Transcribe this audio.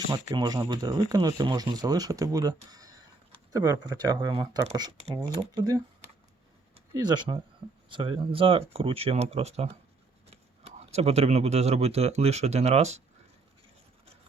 Шматки можна буде викинути, можна залишити буде. Тепер протягуємо також вузол туди і закручуємо просто. Це потрібно буде зробити лише один раз.